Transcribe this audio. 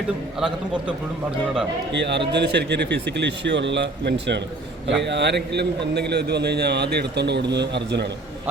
അതകത്തും പുറത്തും എപ്പോഴും അർജുനോടാണ്. ഈ അർജുന് ശരിക്കും ഒരു ഫിസിക്കൽ ഇഷ്യൂ ഉള്ള മനുഷ്യനാണ്. അപ്പോൾ ആരെങ്കിലും എന്തെങ്കിലും ഇത് വന്നു കഴിഞ്ഞാൽ ആദ്യം എടുത്തോണ്ട് ഓടുന്നത് അർജുനാണ്.